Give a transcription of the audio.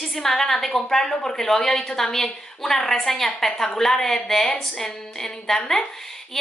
Muchísimas ganas de comprarlo porque lo había visto también unas reseñas espectaculares de él en internet. Y